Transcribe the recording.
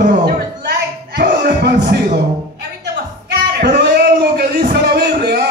There was legs Todo esparcido. Everything was scattered. Pero hay algo que dice la Biblia.